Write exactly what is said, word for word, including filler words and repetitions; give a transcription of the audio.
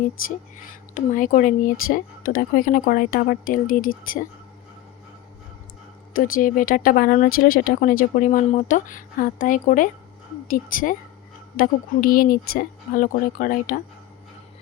নিচ্ছি। তো মাই করে নিয়েছে। তো দেখো এখানে কড়াইতে আবার তেল দিয়ে দিচ্ছে। তো যে বেটারটা বানানো ছিল সেটা এখন এই যে পরিমাণ মতো হাতায় করে দিচ্ছে। দেখো ঘুরিয়ে নিচ্ছে ভালো করে কড়াইটা।